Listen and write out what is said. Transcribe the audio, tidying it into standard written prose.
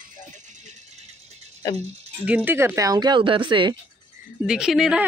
अब गिनती करते आऊँ क्या उधर से, दिख ही नहीं रहा है।